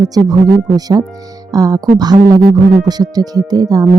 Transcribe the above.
হচ্ছে ভোগের প্রসাদ। খুব ভালো লাগে ভোগের প্রসাদটা খেতে। তা আমি